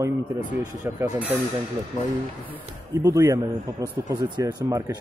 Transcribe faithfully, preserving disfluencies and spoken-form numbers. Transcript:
Interesuje się siatkarzem ten i ten klub. No i, i budujemy po prostu pozycję czy markę.